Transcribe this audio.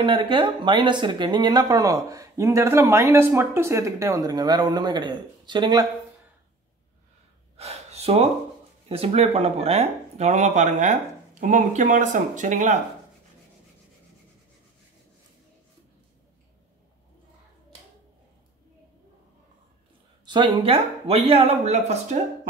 என்ன இருக்குது? மைனஸ் இருக்குது. நீங்கள் என்ன பண்ணணும்? இந்த இடத்துல மைனஸ் மட்டும் சேர்த்துக்கிட்டே வந்துருங்க, வேறு ஒன்றுமே கிடையாது. சரிங்களா? ஸோ இதை சிம்பிளிஃபை பண்ண போகிறேன், கவனமாக பாருங்கள், ரொம்ப முக்கியமான சம். சரிங்களா? ஸோ இங்கே ஒய்யால் உள்ள ஃபஸ்ட்டு